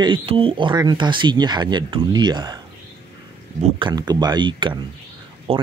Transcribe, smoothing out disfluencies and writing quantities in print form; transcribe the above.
Itu orientasinya hanya dunia, bukan kebaikan.